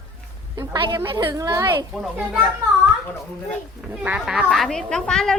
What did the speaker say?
ยังไปกันไม่ถึงเลย วนออกนู่นก็ได้วนออกนู่นก็ได้ ป่าป่าป่าพี่น้องฟ้าเร็ว